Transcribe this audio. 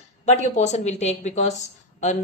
But your person will take, because